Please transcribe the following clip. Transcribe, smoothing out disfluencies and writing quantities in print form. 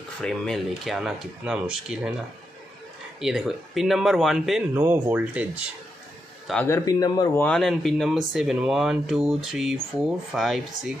Frame में लेके आना कितना मुश्किल है ना। ये देखो, पिन नंबर 1 पे नो वोल्टेज। तो अगर pin number 1 and pin number 7, 1 2 3 4 5 6।